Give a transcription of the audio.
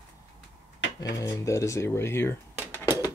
And that is it right here.